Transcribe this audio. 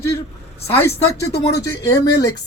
Size থাকছে তোমার হচ্ছে M, L, XL.